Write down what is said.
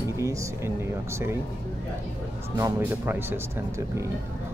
Edy's in New York City. Normally the prices tend to be